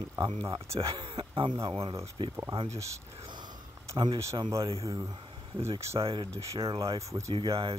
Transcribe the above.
I'm not one of those people. I'm just somebody who is excited to share life with you guys.